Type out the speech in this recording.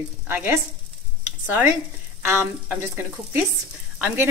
I guess. So I'm just going to cook this. I'm going